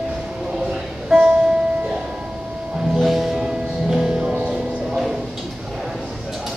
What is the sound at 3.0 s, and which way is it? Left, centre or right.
Music, centre.